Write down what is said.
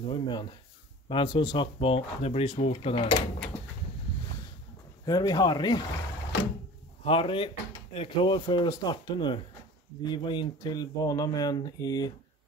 Nöjd med han. Men som sagt var, det blir svårt det där. Här har vi Harry. Harry är klar för att starta nu. Vi var in till banan med en i.